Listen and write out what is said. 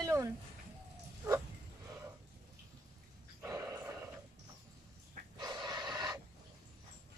Balloon.